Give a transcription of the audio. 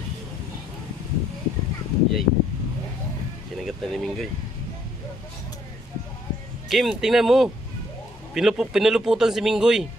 Yay. Kinagat na ni Minggoy. Kim, tingnan mo. Pinuluputan si Minggoy.